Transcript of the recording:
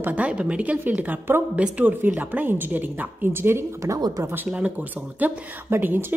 பார்த்தா இப்போ மெடிக்கல் ஃபீல்டுக்கு அப்புறம் பெஸ்ட் ஒரு ஃபீல்டு அப்படின்னா இன்ஜினியரிங் தான். இன்ஜினியரிங் அப்படின்னா ஒரு ப்ரொஃபஷனலான கோர்ஸ் உங்களுக்கு. But engineering